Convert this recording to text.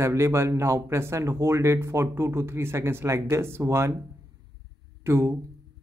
Available. Now press and hold it for 2 to 3 seconds like this. 1, 2,